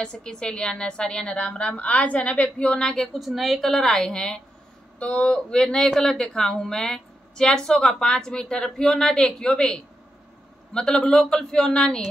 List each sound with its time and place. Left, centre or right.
0.0 s a woman's voice: centre
3.2 s speech: centre
4.9 s speech: left